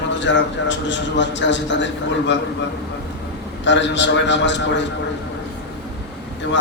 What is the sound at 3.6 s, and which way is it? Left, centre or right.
A man's voice, left.